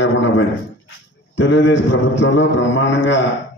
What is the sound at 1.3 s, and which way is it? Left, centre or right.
A man's voice, left.